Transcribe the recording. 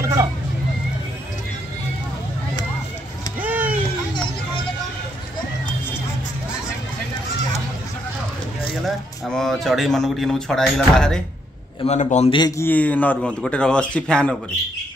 ହେଇଗଲା ଆମ ଚଢ଼େଇ ମାନଙ୍କୁ ଟିକେ ଛଡ଼ା ହେଇଗଲା ବାହାରେ। ଏମାନେ ବନ୍ଦୀ ହେଇକି ନ ରୁହନ୍ତୁ। ଗୋଟେ ବସିଛି ଫ୍ୟାନ୍ ଉପରେ।